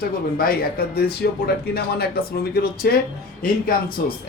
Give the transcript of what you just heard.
করবেন ভাই, একটা দেশীয় প্রোডাক্ট কিনা মানে একটা শ্রমিকের হচ্ছে ইনকাম সোর্স।